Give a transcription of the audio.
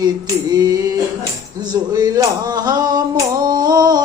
জইলাম।